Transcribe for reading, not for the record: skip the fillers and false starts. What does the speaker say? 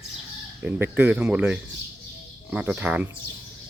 เป็นเบเกอร์ทั้งหมดเลย มาตรฐาน